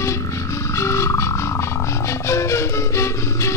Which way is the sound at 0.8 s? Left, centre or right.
Left.